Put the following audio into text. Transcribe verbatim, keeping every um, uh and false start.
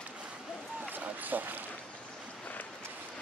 ស្អាតសោះ។